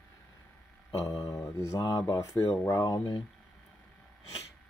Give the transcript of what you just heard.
Designed by Phil Riehlman.